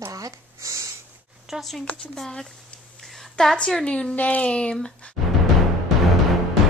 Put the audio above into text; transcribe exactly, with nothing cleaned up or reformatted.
Bag. Drawstring kitchen bag. That's your new name.